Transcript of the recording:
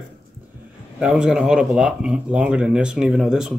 That one's going to hold up a lot longer than this one, even though this one